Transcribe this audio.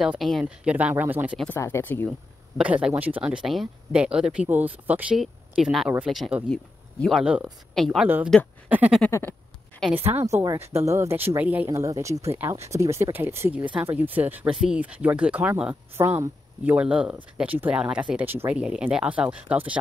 And your divine realm is wanting to emphasize that to you because they want you to understand that other people's fuck shit is not a reflection of you. You are love and you are loved. And it's time for the love that you radiate and the love that you put out to be reciprocated to you. It's time for you to receive your good karma from your love that you put out. And like I said, that you've radiated. And that also goes to show